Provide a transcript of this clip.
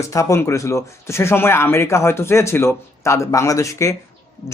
স্থাপন করেছিল। তো সে সময় আমেরিকা হয়তো চেয়েছিল তাদের বাংলাদেশকে।